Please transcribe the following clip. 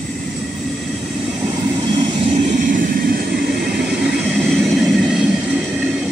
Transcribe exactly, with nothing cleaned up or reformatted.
(no speech)